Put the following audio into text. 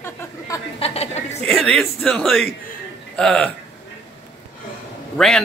It instantly ran